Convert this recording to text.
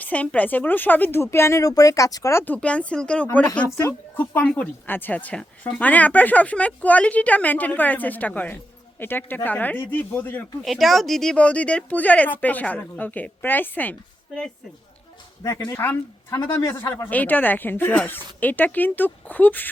Same price. এগুলো সবই ধুপিয়ানের উপরে কাজ করা, ধুপিয়ান সিল্কের উপরে কিন্তু। খুব কম করি। আচ্ছা আচ্ছা, মানে আপনারা সবসময় কোয়ালিটিটা মেনটেন করার চেষ্টা করেন। এটা একটা কালার। দিদি বৌদির জন্য খুব। এটাও দিদি বৌদিদের পূজার special. Okay, price same. Price same. দেখেন, এই থানা দামি আছে 550। এইটা দেখেন ভিউয়ার্স, এটা কিন্তু খুব।